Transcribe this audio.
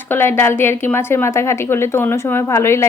কলাইয়ের ডাল দিয়ে আর কি মাছের মাথা ঘাটি করলে তো অন্য সময় ভালোই লাগে।